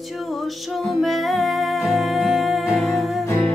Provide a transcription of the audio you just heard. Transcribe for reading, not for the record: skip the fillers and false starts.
Šume.